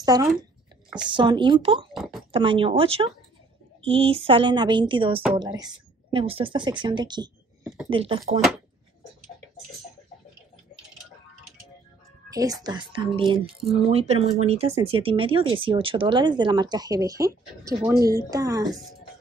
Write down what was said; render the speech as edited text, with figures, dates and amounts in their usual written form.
Gustaron. Son Impo, tamaño 8 y salen a $22. Me gustó esta sección de aquí, del tacón. Estas también, muy pero muy bonitas, en 7.5, $18 de la marca GBG. ¡Qué bonitas!